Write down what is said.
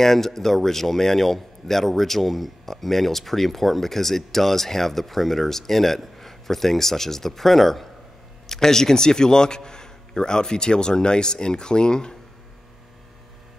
And the original manual. That original manual is pretty important because it does have the perimeters in it for things such as the printer. As you can see, if you look, your outfeed tables are nice and clean.